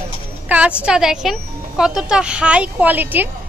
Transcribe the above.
কাজটা দেখেন কতটা হাই কোয়ালিটির।